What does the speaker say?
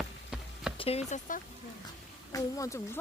재밌었어? 어, 엄마 좀 무서워.